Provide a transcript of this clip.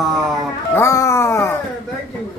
Nah. Thank you.